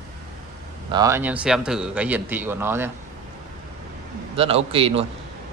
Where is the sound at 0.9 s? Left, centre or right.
Centre.